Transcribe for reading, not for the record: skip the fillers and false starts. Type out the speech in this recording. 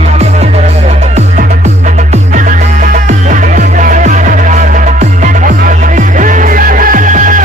(no speech)